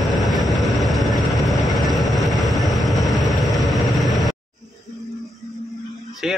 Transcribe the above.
Sir.